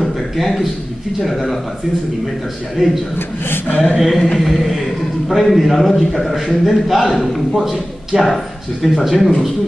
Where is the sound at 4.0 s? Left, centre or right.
Centre.